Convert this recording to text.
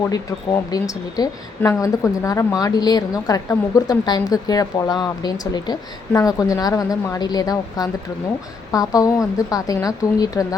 ஓடிட்டுருக்கோம் அப்படின்னு சொல்லிட்டு நாங்கள் வந்து கொஞ்ச நேரம் மாடியிலே இருந்தோம். கரெக்டாக முகூர்த்தம் டைமுக்கு கீழே போகலாம் அப்படின்னு சொல்லிட்டு நாங்கள் கொஞ்ச நேரம் வந்து மாடியிலே தான் உட்காந்துட்டு இருந்தோம். பாப்பாவும் வந்து பார்த்திங்கன்னா தூங்கிட்டு இருந்தா.